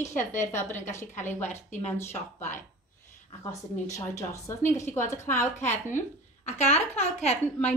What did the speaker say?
Llyfr fel bod yn gallu cael ei werthu mewn siopau. Ac os ydyn ni'n troi drosodd, ni'n gallu gweld y clawr cefn. Ac ar y clawr cefn mae